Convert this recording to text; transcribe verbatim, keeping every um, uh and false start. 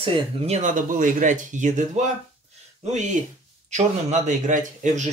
Мне надо было играть е дэ два, ну и черным надо играть эф жэ.